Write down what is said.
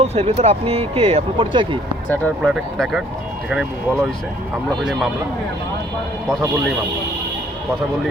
এর ভিতর আপনি কে, আপনার পরিচয় কি? স্যাটার প্ল্যাকার্ড, এখানে বলা হয়েছে হামলা হইলে মামলা, কথা বললেই মামলা, কথা বললেই।